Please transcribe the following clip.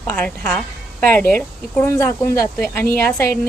Part हा padded इकडून झाकून जातोय आणि या साईडने.